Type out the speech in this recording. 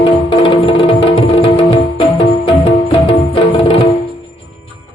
(no speech)